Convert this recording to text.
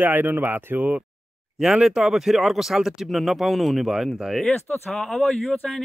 आइरहनु भएको थियो। यहाँले त अब फेरि अर्को साल त टिप्न नपाउनु हुने भयो नि त है। यस्तो छ, अब यो चाहिँ।